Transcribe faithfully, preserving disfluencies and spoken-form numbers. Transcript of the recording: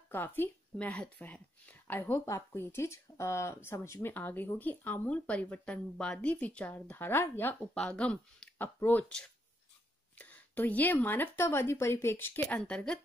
काफी महत्व है। I hope आपको ये चीज समझ में आ गई होगी। आमूल परिवर्तनवादी विचारधारा या उपागम अप्रोच, तो ये मानवतावादी परिप्रेक्ष्य के अंतर्गत।